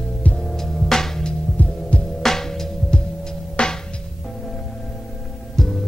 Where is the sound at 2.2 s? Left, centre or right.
Centre.